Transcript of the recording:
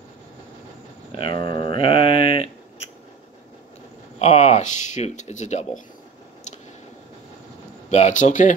All right. Ah, shoot. It's a double. That's okay.